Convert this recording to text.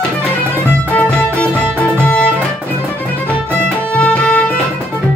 (no speech)